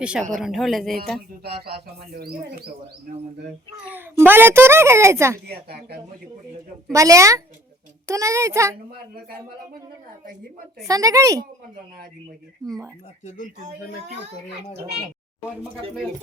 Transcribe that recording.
पिशा भरून ठेवल्या जायचा. तुझं असं असं म्हणल्यावर मग कसं व्हायचं? म्हणलं बाल्या, तू नाही का जायचा? आता काय मध्ये कुठलं जमतंय? बाल्या, तू नाही जायचा? मारलं काय मला म्हणलं ना, आता ही म्हणतंय. संध्याकाळी? म्हणलं ना आधी मध्ये. बर. मागचे 2-3 दिवसांनी. मग आपलं.